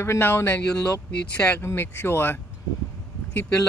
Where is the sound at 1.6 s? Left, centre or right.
Left.